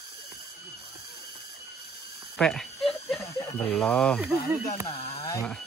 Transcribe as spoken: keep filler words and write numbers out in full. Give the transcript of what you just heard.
Pe. Belum. Baru naik.